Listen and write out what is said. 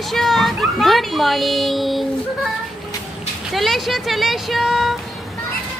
Good morning. চলে এসো, চলে এসো।